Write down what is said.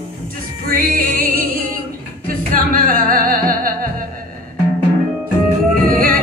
To spring, to summer. Yeah.